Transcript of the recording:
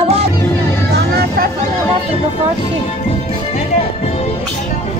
Doamna, stați dumneavoastră că fac și.